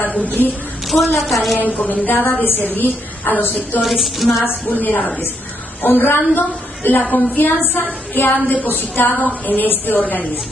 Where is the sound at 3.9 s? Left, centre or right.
Centre.